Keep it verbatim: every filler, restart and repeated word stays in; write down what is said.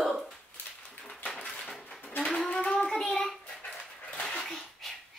No, no, no, no, no, non cadere. Ok.